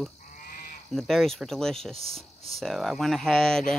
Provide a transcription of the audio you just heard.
And the berries were delicious. So I went ahead